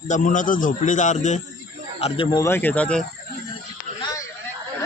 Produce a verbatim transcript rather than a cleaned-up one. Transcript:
दमुना तर झोपलेत अर्धे अर्धे मोबाईल घेतात.